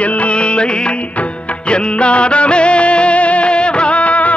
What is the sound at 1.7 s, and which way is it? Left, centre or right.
Music, left.